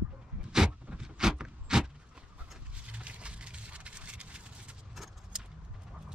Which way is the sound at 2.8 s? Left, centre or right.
Right.